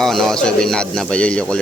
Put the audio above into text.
આવા નવા સોયાબીનના આજના ભાઈ જોઈ લો.